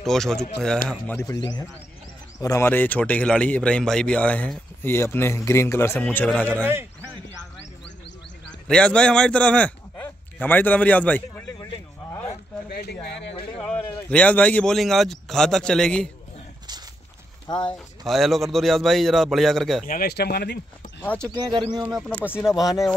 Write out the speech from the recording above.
Toss हो चुका है, हमारी फील्डिंग है और हमारे ये छोटे खिलाड़ी इब्राहिम भाई भी आए हैं, ये अपने ग्रीन कलर से मूछें बना कर आए हैं। रियाज भाई हमारी तरफ है, हमारी तरफ है रियाज भाई। रियाज भाई की बॉलिंग आज घातक चलेगी। हाय हाय हेलो कर दो रियाज भाई जरा बढ़िया करके। यहाँ का स्टम्प खाना दी। आ चुके हैं गर्मियों में अपना पसीना बहाने।